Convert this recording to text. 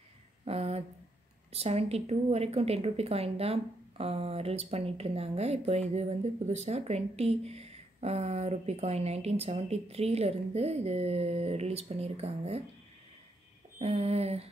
72 வரைக்கும் 10 rupee coin தான் release பண்ணிகிட்டு இருந்தாங்க. இப்போ இது வந்து புதுசாக 20 ருபி காயின் 1973லேருந்து இது ரிலீஸ் பண்ணியிருக்காங்க.